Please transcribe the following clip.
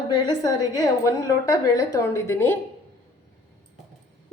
ಬೇಳೆ ಸಾರಿಗೆ ಒಂದು ಲೋಟ ಬೇಳೆ ತೊಗೊಂಡಿದ್ದೀನಿ.